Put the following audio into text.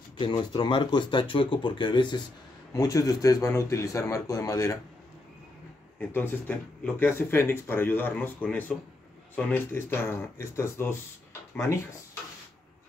Que nuestro marco está chueco, porque a veces muchos de ustedes van a utilizar marco de madera. Entonces lo que hace Fénix para ayudarnos con eso son estas dos manijas.